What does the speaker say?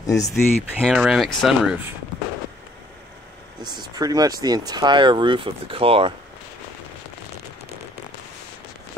Is the panoramic sunroof. This is pretty much the entire roof of the car.